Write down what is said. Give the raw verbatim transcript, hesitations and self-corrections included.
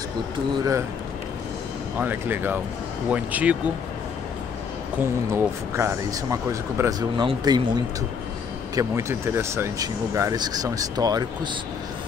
Escultura. Olha que legal. O antigo com o novo, cara. Isso é uma coisa que o Brasil não tem muito, que é muito interessante em lugares que são históricos.